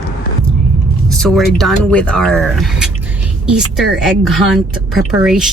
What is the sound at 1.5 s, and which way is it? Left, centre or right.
A woman's voice, centre.